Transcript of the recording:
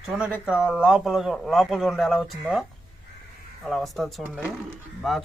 చూడండి ఇక్కడ లోపల చూడండి ఎలా వచ్చిందో, అలా వస్తుంది చూడండి బాగా.